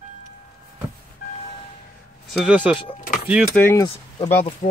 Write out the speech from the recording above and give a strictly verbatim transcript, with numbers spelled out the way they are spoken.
So just a few things about the